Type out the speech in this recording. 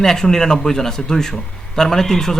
199 জন আছে, 200, তার মানে 300।